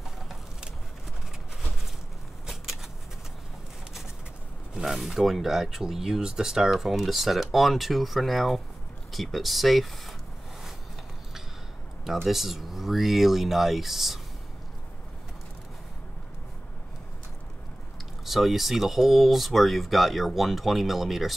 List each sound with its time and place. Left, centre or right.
2.4 s shuffling cards: centre
4.7 s speech: centre
12.0 s speech: centre
18.2 s speech: centre